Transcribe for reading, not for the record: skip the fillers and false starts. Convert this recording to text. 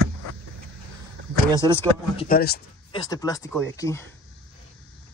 Lo que voy a hacer es que vamos a quitar este plástico de aquí.